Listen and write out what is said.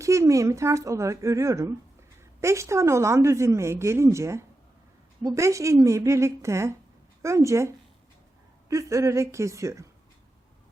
İki ilmeğimi ters olarak örüyorum. 5 tane olan düz ilmeğe gelince bu 5 ilmeği birlikte önce düz örerek kesiyorum.